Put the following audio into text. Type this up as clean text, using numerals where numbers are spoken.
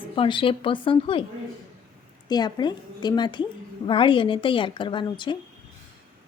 પણ શેપ પસંદ હોય તે આપણે તેમાંથી વાળી અને તૈયાર કરવાનું છે.